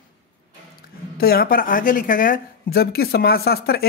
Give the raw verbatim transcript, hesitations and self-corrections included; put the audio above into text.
तो यहाँ पर आगे लिखा गया है, जबकि समाजशास्त्र।